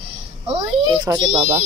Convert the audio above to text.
এই ফাঁকে বাবা।